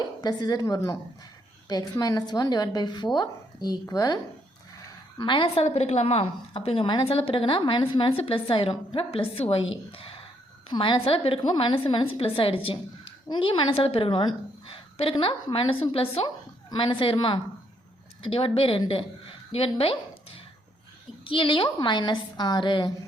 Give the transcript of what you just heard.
Plus Z வரணும். இப்போ x minus one divide by four equal மைனஸால் பெருக்கலாமா? அப்போ இங்கே மைனஸால் பெருக்குனா minus minus plus ஆயிரும். அப்புறம் ப்ளஸ் ஒய். மைனஸால் பெருக்கும்போது minus minus plus ஆகிடுச்சு. இங்கேயும் மைனஸால் பெருக்கணும். பெருக்குனா மைனஸும் ப்ளஸ்ஸும் மைனஸ் ஆயிருமா? Divide by ரெண்டு, டிவைட் பை கீழேயும் மைனஸ் ஆறு.